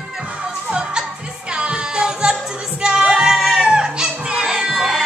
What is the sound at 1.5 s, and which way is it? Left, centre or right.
Music, centre.